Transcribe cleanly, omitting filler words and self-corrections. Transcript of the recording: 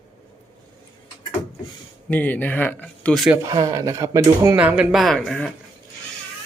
นี่นะฮะตู้เสื้อผ้านะครับ มาดูห้องน้ำกันบ้างนะฮะ